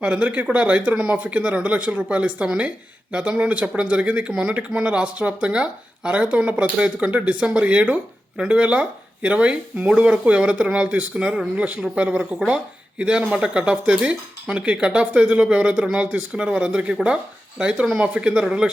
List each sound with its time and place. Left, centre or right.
0.0 s speech: centre